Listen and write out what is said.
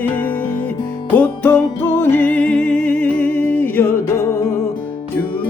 고통뿐이어도 주.